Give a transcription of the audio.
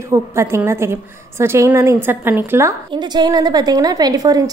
Hook பார்த்தீங்கன்னா தெரியும். So chain வந்து இன்சர்ட் பண்ணிக்கலாம். இந்த செயின் வந்து பார்த்தீங்கன்னா 24 இன்ச்.